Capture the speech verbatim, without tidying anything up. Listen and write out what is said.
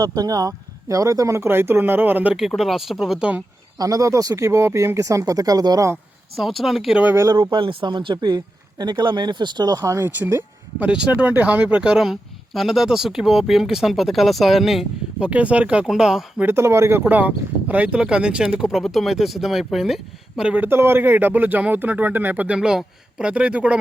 వ్యాప్తంగా ఎవరైతే మనకు రైతులు ఉన్నారో వారందరికీ కూడా రాష్ట్ర ప్రభుత్వం అన్నదాత సుఖీభవ, పీఎం కిసాన్ పథకాల ద్వారా సంవత్సరానికి ఇరవై వేల రూపాయలు ఇస్తామని చెప్పి ఎన్నికల మేనిఫెస్టోలో హామీ ఇచ్చింది. మరి ఇచ్చినటువంటి హామీ ప్రకారం అన్నదాత సుఖీభవ, పీఎం కిసాన్ పథకాల సాయాన్ని ఒకేసారి కాకుండా విడతల వారీగా కూడా రైతులకు అందించేందుకు ప్రభుత్వం అయితే సిద్ధమైపోయింది. మరి విడతల వారీగా ఈ డబ్బులు జమ అవుతున్నటువంటి నేపథ్యంలో ప్రతి రైతు కూడా.